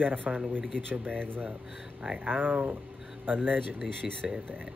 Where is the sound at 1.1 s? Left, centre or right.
Left.